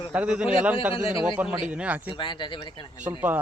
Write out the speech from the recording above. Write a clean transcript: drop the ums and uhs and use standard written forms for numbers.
ತೆಗ್ದಿದ್ದೀನಿ, ಎಲ್ಲ ತೆಗ್ದಿದ್ದೀನಿ, ಓಪನ್ ಮಾಡಿದ್ದೀನಿ, ಹಾಕಿ ಸ್ವಲ್ಪ.